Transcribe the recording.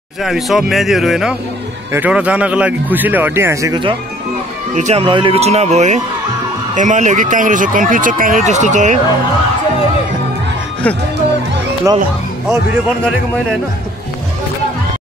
चाहिँ हामी सब म्यादीहरू होइन हेटौँडा जानको लागि खुसीले हड्डी हाँसेको छ। यो चाहिँ हाम्रो अहिलेको चुनाव हो है। एमाले हो कि काङ्ग्रेस हो, कन्फ्युज छ, काङ्ग्रेस जस्तो छ है। ल ल अब भिडियो बन्द गरेको मैले होइन।